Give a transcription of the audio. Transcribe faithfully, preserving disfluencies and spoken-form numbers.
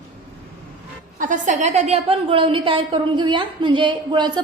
आता सगळ्यात आधी आपण गुळवणी तयार करून घेऊया, म्हणजे गुळाचं.